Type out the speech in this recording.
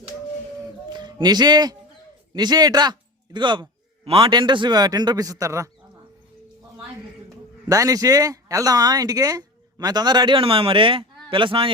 నిషి, నిషి ఇట్రా, ఇదిగో మా 10 రూపీస్ ఇస్తారా. దా నిషి, వెళ్దామా ఇంటికి? మా తొందర రెడీ ఉండు మా, మరి పిల్ల స్నానం.